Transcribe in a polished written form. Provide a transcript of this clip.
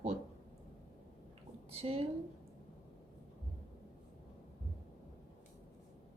꽃을.